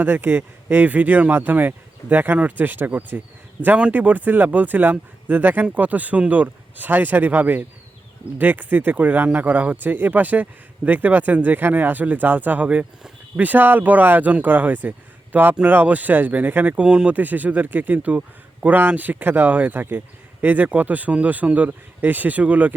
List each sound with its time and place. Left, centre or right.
0.0 s speech: right